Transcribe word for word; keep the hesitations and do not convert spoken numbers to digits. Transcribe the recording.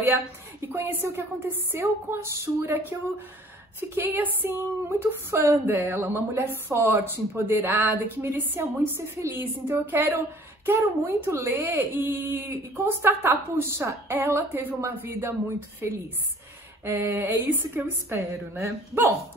E conhecer o que aconteceu com a Shura, que eu fiquei assim muito fã dela, uma mulher forte, empoderada, que merecia muito ser feliz. Então eu quero, quero muito ler e, e constatar, puxa, ela teve uma vida muito feliz. É, é isso que eu espero, né? Bom,